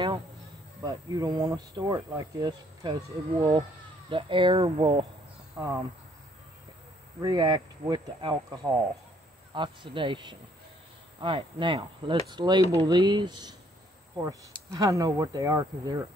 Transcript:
Out, but you don't want to store it like this because the air will react with the alcohol oxidation. Alright, now let's label these. Of course, I know what they are because they're